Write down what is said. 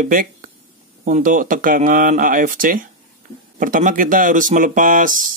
Back untuk tegangan AFC. Pertama kita harus melepas